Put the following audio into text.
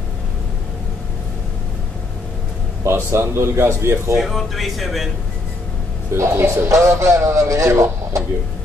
Pasando el gas viejo. 037. 037. Todo claro, don Guillermo. Thank you.